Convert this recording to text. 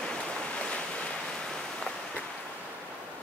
(no speech)